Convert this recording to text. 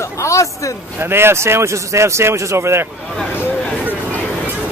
Austin! And they have sandwiches. They have sandwiches over there.